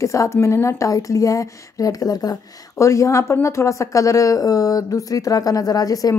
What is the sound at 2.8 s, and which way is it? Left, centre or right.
A woman's voice, left.